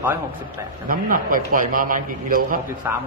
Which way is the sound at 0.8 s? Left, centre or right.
Right.